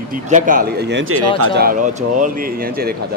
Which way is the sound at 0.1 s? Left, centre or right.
Right.